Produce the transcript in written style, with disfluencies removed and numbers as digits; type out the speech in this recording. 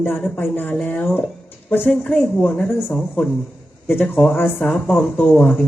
ดาได้ไปนานแล้ว ว่าฉันใคร่ห่วงนะทั้งสองคน อยากจะขออาสาปลอมตัว